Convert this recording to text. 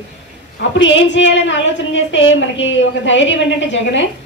అప్పుడు ఏం చేయాలని ఆలోచన చేస్తే మనకి ఒక ధైర్యం ఏంటంటే జగనే.